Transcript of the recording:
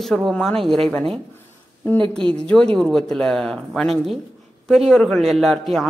சுரூபமான இறைவனை இன்னைக்கு ஜோதி உருவத்தில் வணங்கி பெரியோர்கள் எல்லார்ட்டையும்.